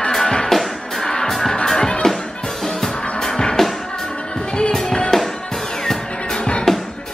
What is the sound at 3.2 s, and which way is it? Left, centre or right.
Music, left.